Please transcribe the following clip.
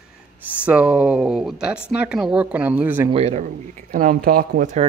So that's not going to work when I'm losing weight every week. And I'm talking with her.